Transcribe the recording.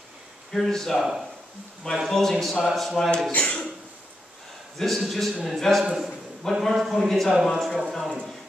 Here's my closing slide. This is just an investment. What North Dakota gets out of Mountrail County.